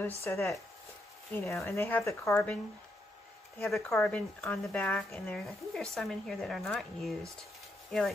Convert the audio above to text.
So that, you know, and they have the carbon. They have the carbon on the back, and there, I think there's some in here that are not used. Yeah, like.